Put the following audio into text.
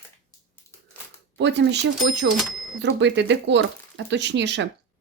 Потім ще хочу зробити декор, а точніше,